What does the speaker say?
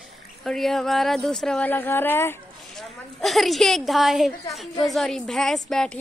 और ये हमारा दूसरा वाला घर है। और ये गाय, वो सॉरी भैंस बैठी।